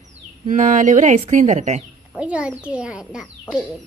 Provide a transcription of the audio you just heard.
4 ഒരു ഐസ്ക്രീം തരട്ടെ? ഒരു വേണ്ട.